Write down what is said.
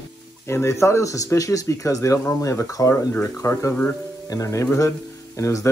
And they thought it was suspicious because they don't normally have a car under a car cover in their neighborhood, and it was